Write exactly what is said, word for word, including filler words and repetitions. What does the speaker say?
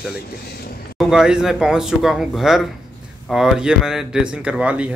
चलेंगे। तो गाइस मैं पहुंच चुका हूं घर और ये मैंने ड्रेसिंग करवा ली है।